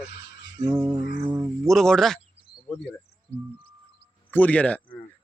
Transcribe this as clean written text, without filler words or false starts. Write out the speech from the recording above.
ಊರು ಗೌಡ್ರೆ? ಬೂದಿಗೆರೆ.